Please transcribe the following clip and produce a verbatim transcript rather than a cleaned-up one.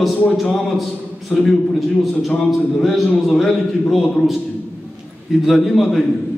Svoj čamac, Srbiju upoređivo sa čamcem, da vežemo za veliki brod ruski i za njima da idemo.